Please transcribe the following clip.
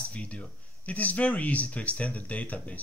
Video. It is very easy to extend the database.